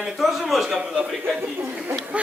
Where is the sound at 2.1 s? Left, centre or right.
Right.